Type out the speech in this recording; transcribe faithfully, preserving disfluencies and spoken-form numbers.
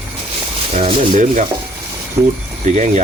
อ่าเหมือนเดิมครับ สูตรพริกแกงย